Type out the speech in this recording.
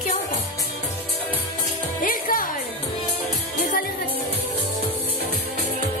אותה. לרקוד! לרקוד, לרקוד.